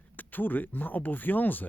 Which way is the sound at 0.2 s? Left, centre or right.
Left.